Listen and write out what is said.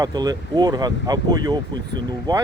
Втратили орган або його функціонування.